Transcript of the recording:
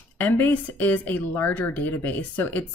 Embase is a larger database, so it's